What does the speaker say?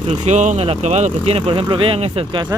Construcción, el acabado que tiene, por ejemplo, vean estas casas.